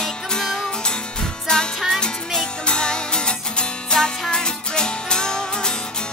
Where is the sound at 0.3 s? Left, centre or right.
Centre.